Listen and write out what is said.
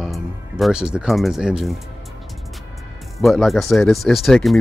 versus the Cummins engine. But like I said, it's taking me